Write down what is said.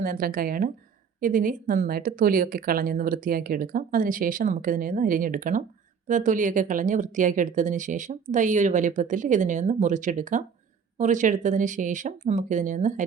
നേന്ത്രക്കായാണ്. ഇതിനെ നന്നായിട്ട് തൊലിയൊക്കെ കളഞ്ഞൊന്ന് വൃത്തിയാക്കി എടുക്കാം. അതിനുശേഷം നമുക്കിതിനെ ഒന്ന് അരിഞ്ഞെടുക്കണം. ഇത് തൊലിയൊക്കെ കളഞ്ഞ് വൃത്തിയാക്കി എടുത്തതിന് ശേഷം ഈ ഒരു വലിപ്പത്തിൽ ഇതിനെ ഒന്ന് മുറിച്ചെടുക്കാം. മുറിച്ചെടുത്തതിന് ശേഷം നമുക്കിതിനെ ഒന്ന്